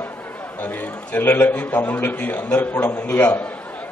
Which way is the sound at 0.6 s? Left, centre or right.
Left.